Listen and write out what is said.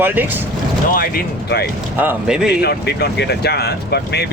Politics? No, I didn't try. Ah, maybe. Did not get a chance, but maybe.